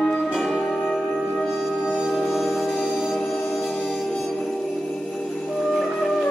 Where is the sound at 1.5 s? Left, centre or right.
Centre.